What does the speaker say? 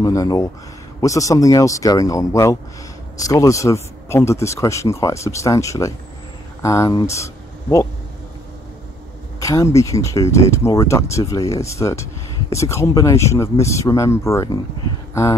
Or was there something else going on? Well, scholars have pondered this question quite substantially, and what can be concluded more reductively is that it's a combination of misremembering